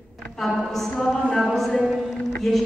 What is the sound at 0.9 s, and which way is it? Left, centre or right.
Speech, centre.